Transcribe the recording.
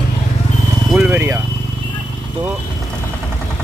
উলুবেড়িয়া। তো।